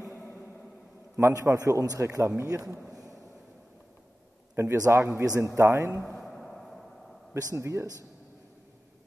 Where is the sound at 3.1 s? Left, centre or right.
Centre.